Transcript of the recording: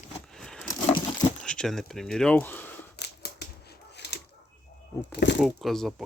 Ще не приміряв. Упаковка.